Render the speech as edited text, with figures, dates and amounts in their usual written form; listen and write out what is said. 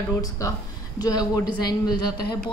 Dots का जो है वो डिज़ाइन मिल जाता है।